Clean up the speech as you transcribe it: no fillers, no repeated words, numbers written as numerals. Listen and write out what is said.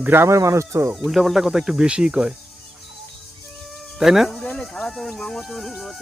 গ্রামের মানুষ তো উল্টাপাল্টা কথা একটু বেশিই কয়, তাই না?